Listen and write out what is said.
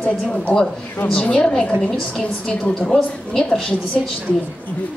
Год. Инженерно-экономический институт. Рост 1,64 м.